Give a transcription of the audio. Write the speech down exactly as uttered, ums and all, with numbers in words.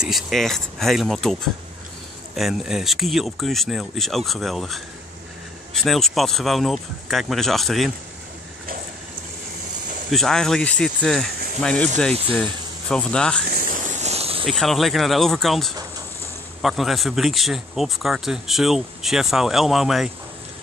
Het is echt helemaal top. En eh, skiën op kunstsneeuw is ook geweldig. Sneeuw spat gewoon op. Kijk maar eens achterin. Dus eigenlijk is dit eh, mijn update eh, van vandaag. Ik ga nog lekker naar de overkant. Pak nog even Brixen, Hopfgarten, Söll, Scheffau, Ellmau mee.